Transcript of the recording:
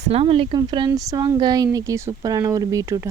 அஸ்ஸலாமு அலைக்கும் ஃப்ரெண்ட்ஸ், வாங்க இன்றைக்கி சூப்பரான ஒரு பீட்ரூட்.